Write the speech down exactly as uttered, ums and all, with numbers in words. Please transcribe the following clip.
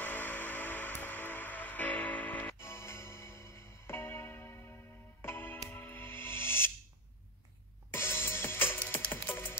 (no speech)